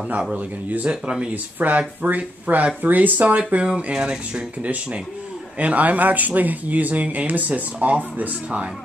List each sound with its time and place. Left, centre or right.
0.4 s speech: right
0.8 s speech: centre
1.3 s speech: right
3.3 s speech: right
4.6 s speech: right